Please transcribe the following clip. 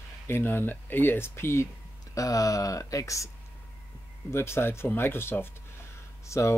In an ASPX website for Microsoft. So.